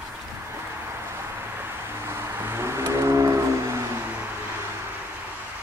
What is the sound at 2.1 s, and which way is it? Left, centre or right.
Vehicle, right.